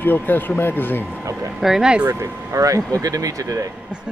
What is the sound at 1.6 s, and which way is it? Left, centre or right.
Speech, centre.